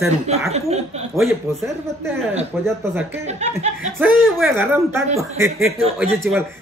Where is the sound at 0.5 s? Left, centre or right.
Centre.